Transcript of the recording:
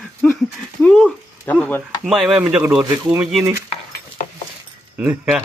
จับไปก่อน ไม่ มันจะกระโดดใส่กูเมื่อกี้นี่